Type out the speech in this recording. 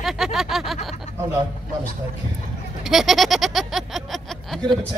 Oh no, my mistake. You're going to pretend.